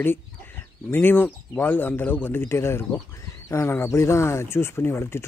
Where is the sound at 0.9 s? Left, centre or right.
Left.